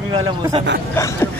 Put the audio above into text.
वाला मौसम है।